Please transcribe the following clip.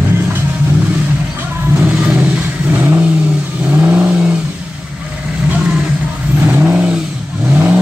(no speech)